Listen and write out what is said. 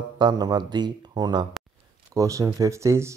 دھنوادی ہونا۔ Question fifth is.